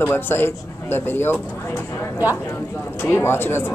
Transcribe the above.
The website, the video. Yeah? Can we watch it as